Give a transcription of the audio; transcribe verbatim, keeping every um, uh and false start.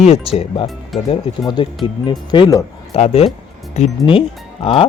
গিয়েছে বা যাদের ইতিমধ্যে কিডনি ফেইলর, তাদের কিডনি আর।